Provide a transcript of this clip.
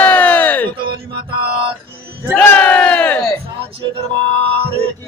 वाली माता की जय। साचे दरबार।